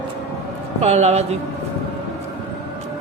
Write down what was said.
করলা ভাজি।